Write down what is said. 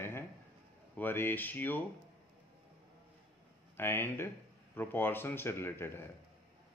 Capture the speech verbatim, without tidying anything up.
हैं वह ratio and proportion से रिलेटेड है।